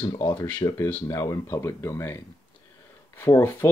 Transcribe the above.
Authorship is now in public domain. For a full